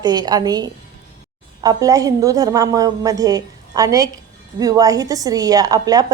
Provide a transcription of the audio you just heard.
आणि आपल्या हिंदू धर्मामध्ये अनेक विवाहित स्त्रिया आपल्या.